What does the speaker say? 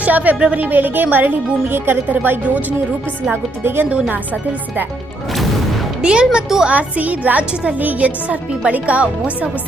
February ವೇಳೆಗೆ ಮರಳಿ ಭೂಮಿಗೆ ಕರೆತರುವ ಯೋಜನೆ ರೂಪಿಸಲಾಗುತ್ತಿದೆ ಎಂದು ನಾಸಾ ತಿಳಿಸಿದೆ. ಡಿಎಲ್ ಮತ್ತು ಆರ್ಸಿ ರಾಜ್ಯದಲ್ಲಿ ಎಚ್ಎಸ್ಆರ್ಪಿ ಬಳಿಕ ಹೊಸ ಹೊಸ.